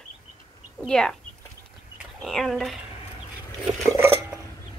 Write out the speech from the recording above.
Yeah. And.